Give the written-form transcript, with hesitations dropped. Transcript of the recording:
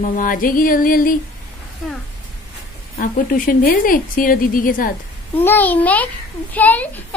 मम्मा आ जाएगी जल्दी जल्दी। हाँ। आपको ट्यूशन भेज दे सीरत दीदी के साथ? नहीं, मैं फिर।